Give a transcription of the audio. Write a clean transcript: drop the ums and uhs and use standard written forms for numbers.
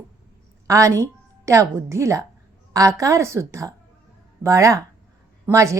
आणि त्या बुद्धीला आकारसुद्धा. बाळा, माझे.